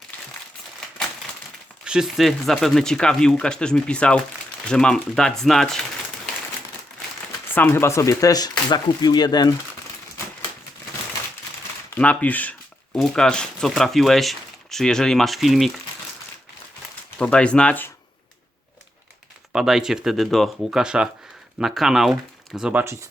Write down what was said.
Wszyscy zapewne ciekawi. Łukasz też mi pisał, że mam dać znać. Sam chyba sobie też zakupił jeden. Napisz, Łukasz, co trafiłeś. Czy jeżeli masz filmik, to daj znać. Wpadajcie wtedy do Łukasza na kanał, zobaczyć.